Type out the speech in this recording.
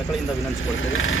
ಕಳಕಳಿಯಿಂದ ವಿನಂತಿಸಿಕೊಳ್ತೇವೆ.